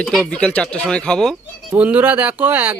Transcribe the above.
তো বিকেল 4টার সময় খাবো। বন্ধুরা দেখো, এক